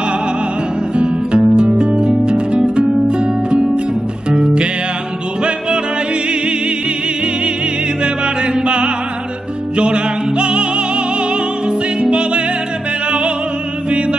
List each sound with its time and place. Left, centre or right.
0.9 s guitar: right
1.9 s music: right
8.0 s music: right
13.8 s music: right